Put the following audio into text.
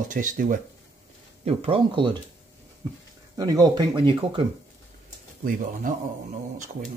Noticed they were prawn coloured. They only go pink when you cook them. Believe it or not. Oh no, what's going on?